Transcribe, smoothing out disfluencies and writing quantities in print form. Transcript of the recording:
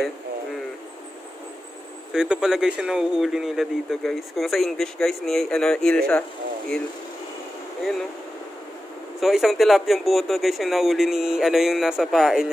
So ito pala guys yung nahuhuli nila dito guys. Kung sa English guys, ni ano, eel siya. Eel. Ayun no. So isang tilapiyang buto guys yung nahuli ni ano yung nasa pain niya.